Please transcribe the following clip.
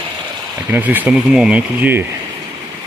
Aqui nós estamos num momento de